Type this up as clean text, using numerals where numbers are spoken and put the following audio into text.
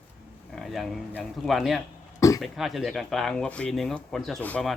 อย่างทุกวันเนี้ย เป็นค่าเฉลี่ยกลางๆว่าปีหนึ่งก็คนจะสูงประมาณ